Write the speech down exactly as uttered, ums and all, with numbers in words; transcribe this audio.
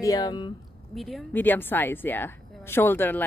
Medium, Medium? Medium size, yeah. Shoulder length.